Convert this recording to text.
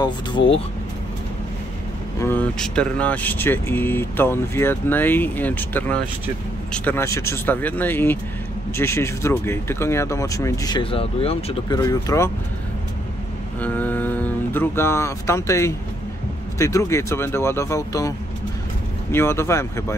W dwóch. 14 i ton w jednej, 14 300 w jednej i 10 w drugiej. Tylko nie wiadomo, czy mnie dzisiaj załadują, czy dopiero jutro. Druga, w tej drugiej, co będę ładował, to nie ładowałem chyba.